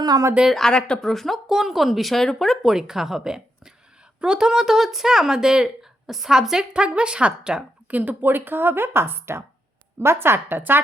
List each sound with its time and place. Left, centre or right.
0.5 s speech: centre
2.7 s speech: centre
7.9 s speech: right